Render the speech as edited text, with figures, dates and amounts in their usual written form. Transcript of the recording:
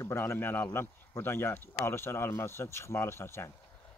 Buranı mən alıram. Buradan ya alırsan, almazsan, çıxmalısan sən.